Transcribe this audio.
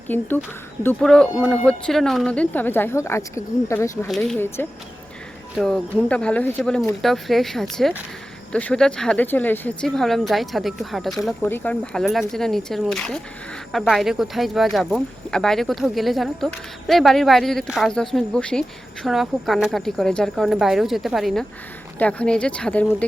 কিন্তু দুপুরও মানে হচ্ছিল না অন্যদিন। তবে যাই হোক, আজকে ঘুমটা বেশ ভালোই হয়েছে। তো ঘুমটা ভালো হয়েছে বলে মুডটাও ফ্রেশ আছে। তো সোজা ছাদে চলে এসেছি, ভাবলাম যাই ছাদে একটু হাঁটাচলা করি, কারণ ভালো লাগছে না নিচের মধ্যে। আর বাইরে কোথায় বা যাবো, আর বাইরে কোথাও গেলে জানো তো, মানে বাড়ির বাইরে যদি একটু 5-10 মিনিট বসি, সোনামা খুব কান্নাকাটি করে, যার কারণে বাইরেও যেতে পারি না। তো এখন এই যে ছাদের মধ্যে।